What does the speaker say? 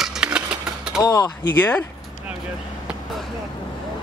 Oh, you good? Yeah, I'm good.